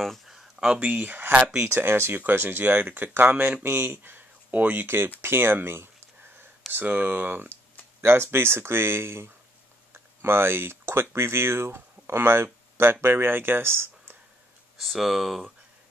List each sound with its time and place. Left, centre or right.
0.3 s a sound: centre
0.7 s speech: right
6.7 s speech: right
8.0 s speech: right
14.8 s speech: centre